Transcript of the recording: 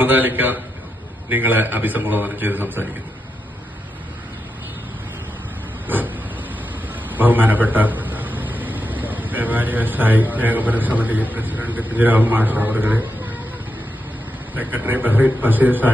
അലിക്ക നിങ്ങളെ അഭിസംബോധന ചെയ്ത് സംസാരിക്കുന്നു. ബഹുമാനപ്പെട്ട വ്യാപാരി വ്യവസായി ഏകോപന സമിതി പ്രസിഡന്റ് കുഞ്ഞിരാമൻ മാഷ് അവർകളെ, സെക്രട്ടറി ബഷീർ.